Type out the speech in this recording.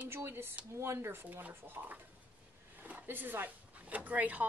Enjoy this wonderful, wonderful hop. This is like a great hop.